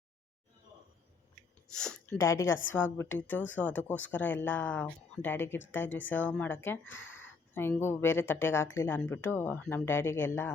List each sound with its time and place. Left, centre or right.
1.7 s speech: centre
6.8 s speech: left
7.1 s speech: centre